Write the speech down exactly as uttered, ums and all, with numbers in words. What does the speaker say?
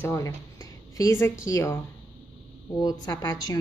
Olha, fiz aqui, ó, o outro sapatinho.